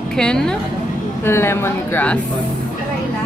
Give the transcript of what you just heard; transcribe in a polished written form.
Chicken lemongrass.